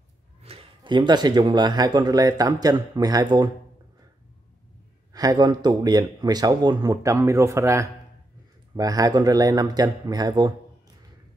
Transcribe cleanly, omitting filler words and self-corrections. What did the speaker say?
Thì chúng ta sẽ dùng là hai con relay 8 chân 12V, hai con tụ điện 16V 100 microfarad và hai con relay 5 chân 12V.